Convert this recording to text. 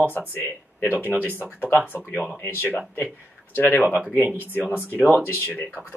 撮影で、土器の実測とか測量の演習があって、こちらでは学芸員に必要なスキルを実習で獲得。